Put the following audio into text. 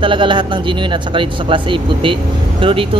Talaga lahat ng genuine at saka dito sa Class A puti. Pero dito